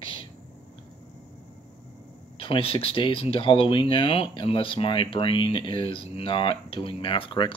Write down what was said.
26 days into Halloween now, unless my brain is not doing math correctly.